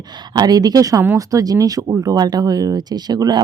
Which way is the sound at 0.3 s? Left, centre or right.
Right.